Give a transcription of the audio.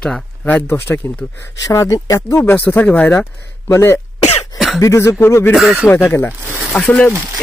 রাত 10টা, কিন্তু সারাদিন এত ব্যস্ত থাকে ভাইরা, মানে ভিডিও যে করবো ভিডিও করার সময় থাকে না আসলে।